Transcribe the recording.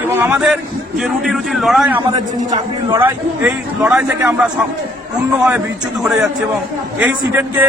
এবং আমাদের যে রুটি রুচির লড়াই, আমাদের যে চাকরির লড়াই, এই লড়াই থেকে আমরা সম্পূর্ণভাবে বিচ্যুত হয়ে যাচ্ছে এবং এই সিটেটকে।